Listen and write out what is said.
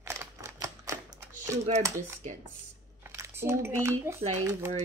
Sugar biscuits. Ube flavor.